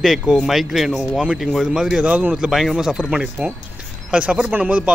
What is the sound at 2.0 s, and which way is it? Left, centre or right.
Speech, right.